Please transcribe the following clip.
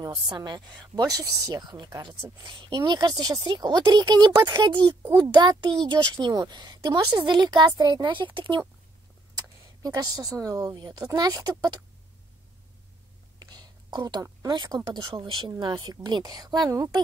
Него самое больше всех, мне кажется. И мне кажется, сейчас Рико... Вот, Рико, не подходи! Куда ты идешь к нему? Ты можешь издалека стрелять, нафиг ты к нему... Мне кажется, сейчас он его убьет. Вот нафиг ты под... Круто. Нафиг он подошел вообще, нафиг, блин. Ладно, мы.